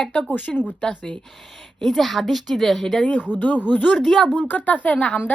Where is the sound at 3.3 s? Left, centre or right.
Left.